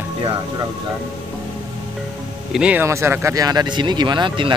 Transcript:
Ya, curah hujan. Ini masyarakat yang ada di sini gimana tindakan?